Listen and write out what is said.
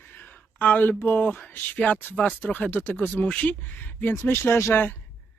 albo świat was trochę do tego zmusi. Więc myślę, że